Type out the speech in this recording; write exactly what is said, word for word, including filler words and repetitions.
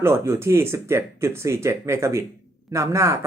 โหลดอยู่ที่ สิบเจ็ดจุดสี่เจ็ด เมกะบิตนำหน้า